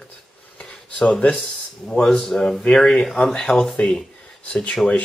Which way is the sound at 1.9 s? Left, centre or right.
Centre.